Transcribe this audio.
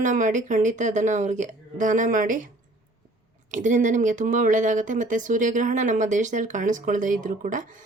ಮಾಡಿ ಖಂಡಿತ ಅದನ್ನು ಅವ್ರಿಗೆ ದಾನ ಮಾಡಿ. ಇದರಿಂದ ನಿಮಗೆ ತುಂಬ ಒಳ್ಳೆಯದಾಗುತ್ತೆ. ಮತ್ತು ಸೂರ್ಯಗ್ರಹಣ ನಮ್ಮ ದೇಶದಲ್ಲಿ ಕಾಣಿಸ್ಕೊಳ್ಳದೆ ಇದ್ದರೂ ಕೂಡ.